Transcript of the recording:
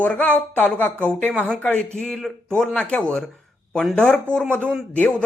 बोरगाव तालुका कवठे महांकाळ येथील टोल नाक्यावर पंढरपूरमधून देव.